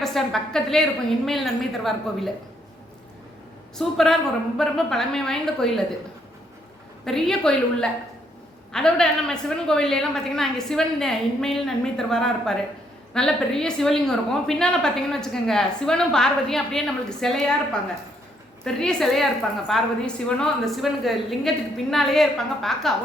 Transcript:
Bus stand பக்கத்துலேயே இருக்கும் இன்மையில் நன்மை தருவார் கோவில். சூப்பராக இருக்கும். ரொம்ப ரொம்ப பழமை வாய்ந்த கோயில் அது. பெரிய கோயில் உள்ள. அதை விட நம்ம சிவன் கோவில்லாம் பார்த்தீங்கன்னா அங்கே சிவன் இன்மையில் நன்மை தருவாராக இருப்பார். நல்ல பெரிய சிவலிங்கம் இருக்கும். பின்னால் பார்த்தீங்கன்னு வச்சுக்கோங்க, சிவனும் பார்வதியும் அப்படியே நம்மளுக்கு சிலையாக இருப்பாங்க. பெரிய சிலையாக இருப்பாங்க. பார்வதியும் சிவனும் அந்த சிவனுக்கு லிங்கத்துக்கு பின்னாலேயே இருப்பாங்க. பார்க்க.